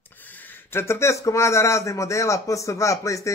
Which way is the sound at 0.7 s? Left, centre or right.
Left.